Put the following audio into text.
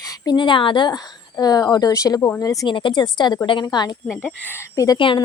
പിന്നെ രാധ ഓട്ടോറിക്ഷയിൽ പോകുന്നൊരു സീനൊക്കെ ജസ്റ്റ് അത് കൂടെ അങ്ങനെ കാണിക്കുന്നുണ്ട്. അപ്പോൾ ഇതൊക്കെയാണ്.